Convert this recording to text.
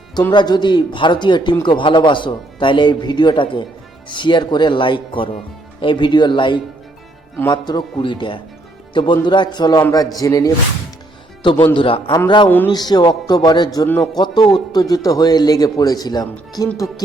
তোমরা যদি ভারতীয় টিমকে ভালোবাসো, তাহলে এই ভিডিওটাকে শেয়ার করে লাইক করো। এই ভিডিওর লাইক মাত্র 20টা। তো বন্ধুরা, চলো আমরা জেনে নিই। তো বন্ধুরা, আমরা 19শে অক্টোবরের জন্য কত উত্তেজিত হয়ে লেগে পড়েছিলাম, কিন্তু।